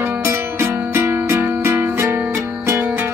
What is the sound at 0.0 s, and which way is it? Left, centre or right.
Music, right.